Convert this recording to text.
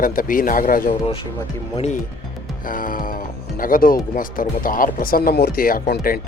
ಅಂತ ಬಿ ನಾಗರಾಜ್ ಅವರು, ಶ್ರೀಮತಿ ಮಣಿ ನಗದು ಗುಮಾಸ್ತರು ಮತ್ತು ಆರ್ ಪ್ರಸನ್ನಮೂರ್ತಿ ಅಕೌಂಟೆಂಟ್.